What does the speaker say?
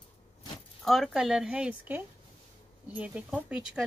और कलर है इसके, ये देखो पीच कलर।